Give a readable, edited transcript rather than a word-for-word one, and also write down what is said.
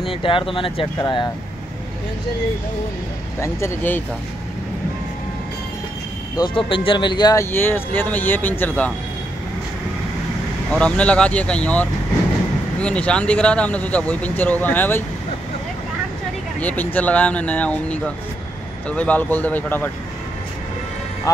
नहीं, टायर तो मैंने चेक कराया है, पंचर यही था, वो नहीं था। पंचर यही था दोस्तों। पंचर मिल गया ये, इसलिए तो मैं ये पंचर था और हमने लगा दिया कहीं और, क्योंकि निशान दिख रहा था, हमने सोचा वही पंचर होगा। है भाई ये पंचर लगाया हमने नया ओमनी का। चल भाई बाल खोल दे भाई फटाफट।